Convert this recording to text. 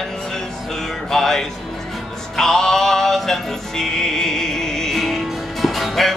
Endless horizons, the stars and the sea. Where